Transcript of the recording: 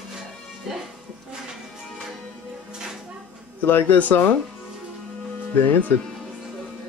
You like this song? Dancing.